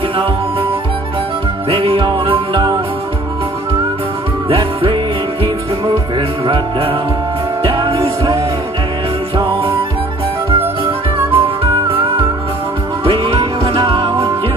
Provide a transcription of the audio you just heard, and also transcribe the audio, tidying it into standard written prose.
On, baby, on and on. That train keeps moving right down, down to San Antone. Well, when I was just